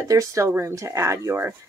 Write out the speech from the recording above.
There's still room to add your